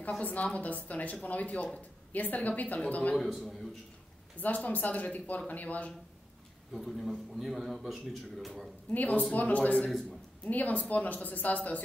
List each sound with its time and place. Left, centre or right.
0.2 s a man's voice: left
3.2 s a man's voice: centre
4.4 s speech: left
6.7 s a man's voice: centre
8.9 s speech: left